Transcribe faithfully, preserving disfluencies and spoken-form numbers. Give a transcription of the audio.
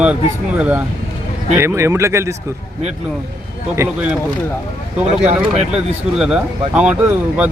తీసుకున్నారు కదా. ఏం ఏమిట్లోకి వెళ్ళి తీసుకురు? మేట్లు తోపులోకి పోయినప్పుడు తోపులోకి పోయినప్పుడు మేట్లు తీసుకురు కదా, అమౌంట్.